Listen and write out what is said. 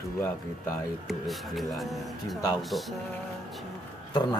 Kedua kita itu istilahnya cinta untuk ternak.